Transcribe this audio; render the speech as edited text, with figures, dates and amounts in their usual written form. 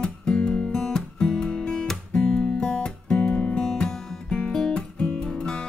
(no speech)